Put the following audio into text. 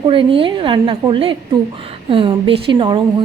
করে নিয়ে রান্না করলে একটু বেশি নরম হয়ে।